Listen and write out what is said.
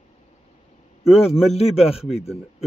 Öz milli bähbidini.